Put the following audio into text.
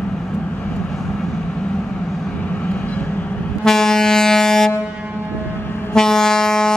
(no speech)